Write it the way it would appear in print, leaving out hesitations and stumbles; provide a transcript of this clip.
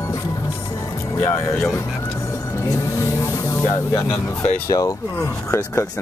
We out here, yo. We got another new face, yo. Chris Cooks.